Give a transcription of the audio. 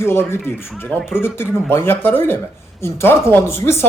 Olabilir diye düşünecek. Ama Progetto gibi manyaklar öyle mi? İntihar komandosu gibi.